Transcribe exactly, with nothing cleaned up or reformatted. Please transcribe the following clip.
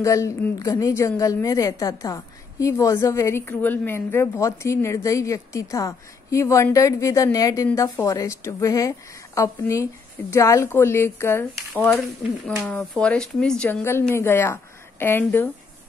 जंगल घने जंगल में रहता था। He was a very cruel man. वह बहुत ही निर्दयी व्यक्ति था। He wandered with a net in the forest. वह अपनी जाल को लेकर और फॉरेस्ट में जंगल में गया। एंड।